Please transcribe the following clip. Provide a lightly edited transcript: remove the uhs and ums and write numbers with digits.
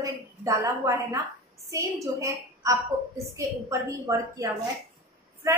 डाला हुआ है ना, सेम जो है आपको इसके ऊपर भी वर्क किया हुआ है।